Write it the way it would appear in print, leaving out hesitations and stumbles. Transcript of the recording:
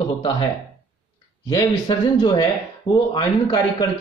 होता है। यह विसर्जन जो है वो आयनकारी कण।